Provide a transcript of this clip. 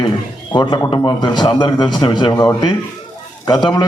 కోట్ల కుటుంబం తెలుసు, అందరికీ తెలిసిన విషయం కాబట్టి గతంలో.